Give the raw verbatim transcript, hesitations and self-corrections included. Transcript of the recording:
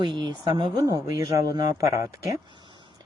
І саме воно виїжджало на апаратки.